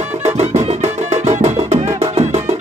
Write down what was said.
(no speech)